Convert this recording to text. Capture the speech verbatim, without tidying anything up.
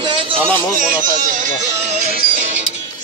Tamam oğlum, ona fazla.